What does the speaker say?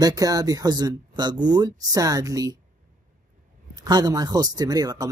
بكى بحزن، فأقول sadly. هذا ما يخص تمرين رقم.